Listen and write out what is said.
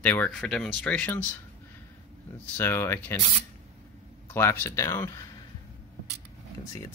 They work for demonstrations. So I can collapse it down. You can see it's